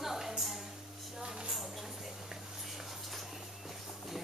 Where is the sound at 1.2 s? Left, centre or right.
Centre.